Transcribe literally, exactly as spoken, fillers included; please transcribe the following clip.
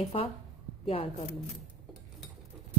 तैयार कर लूँगी।